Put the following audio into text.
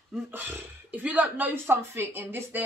If you don't know something in this day